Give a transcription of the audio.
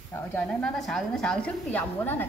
Trời ơi trời, nó sợ sức cái vòng của nó nè.